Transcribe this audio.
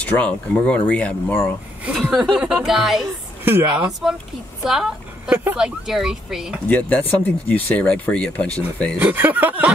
Drunk, and we're going to rehab tomorrow. Guys, I just want pizza that's like dairy free. Yeah, that's something you say right before you get punched in the face.